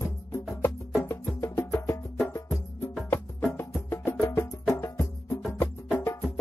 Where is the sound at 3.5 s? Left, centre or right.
Left.